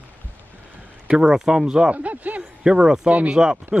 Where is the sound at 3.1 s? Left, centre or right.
Right.